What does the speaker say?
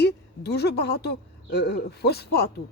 Дуже багато фосфату.